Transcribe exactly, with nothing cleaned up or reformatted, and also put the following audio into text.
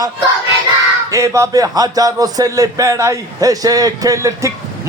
এভাবে হাজারো ছেলে বেড়াই হেসে খেলে ঠিক।